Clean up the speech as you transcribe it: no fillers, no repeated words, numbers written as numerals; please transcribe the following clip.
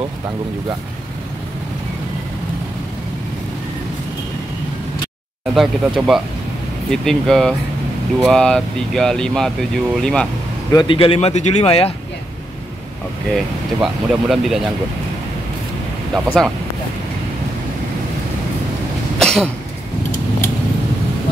Tanggung juga. Ternyata kita coba fitting ke 23575. 23575 ya? Ya. Oke, coba mudah-mudahan tidak nyangkut. Udah pasang lah.